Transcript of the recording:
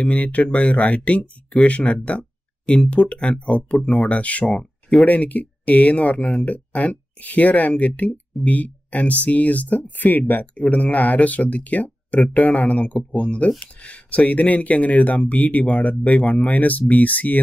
Eliminated by writing equation at the input and output node as shown. ഇവിടെ എനിക്ക് A എന്ന് പറഞ്ഞിട്ടുണ്ട് and here I am getting B and C is the feedback. ഇവിടെ നിങ്ങൾ ആരോ ശ്രദ്ധിക്കുക, return ആണ് നമുക്ക് പോകുന്നത്. സോ ഇതിനെ എനിക്ക് എങ്ങനെ എഴുതാം? B divided by 1 minus BC.